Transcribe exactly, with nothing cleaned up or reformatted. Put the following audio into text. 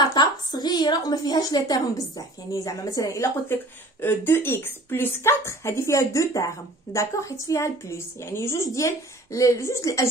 صغيرة وما فيهاش les termes بزاف. يعني زعما مثلا الا قلت لك deux x plus quatre، هذه فيها deux termes، d'accord، حيت فيها ال plus، يعني جوج ديال جوج.